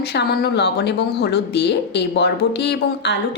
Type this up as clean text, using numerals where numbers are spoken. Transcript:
সামান্য লবণ এবং হলুদ দিয়ে এই বরবটি এবং আলুটা।